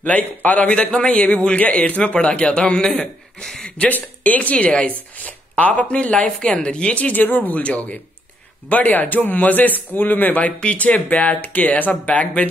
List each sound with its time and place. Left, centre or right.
0.2 s speech: left
0.7 s speech: centre
3.9 s speech: left
7.1 s speech: left